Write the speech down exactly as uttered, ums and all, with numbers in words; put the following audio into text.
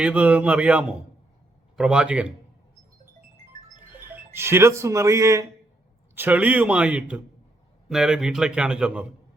ചെയ്തതെന്നറിയാമോ? പ്രവാചകൻ ശിരസ് നിറയെ ചെളിയുമായിട്ട് നേരെ വീട്ടിലേക്കാണ് ചെന്നത്.